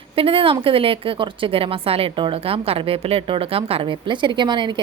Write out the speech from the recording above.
പിന്നെ നമുക്കിതിലേക്ക് കുറച്ച് ഗരം മസാല ഇട്ട് കൊടുക്കാം, കറിവേപ്പില ഇട്ട് കൊടുക്കാം. കറിവേപ്പില ശരിക്കും പറഞ്ഞാൽ എനിക്ക്